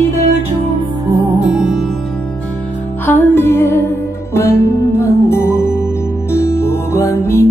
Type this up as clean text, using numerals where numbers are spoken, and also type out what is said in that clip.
的祝福，寒夜温暖我，不管明。